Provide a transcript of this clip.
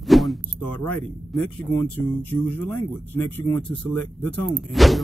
On Start Writing. Next, you're going to choose your language. Next, you're going to select the tone. And here